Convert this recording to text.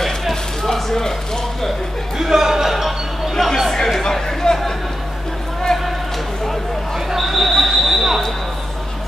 Yürü abi. Bırakın sigarayı bak.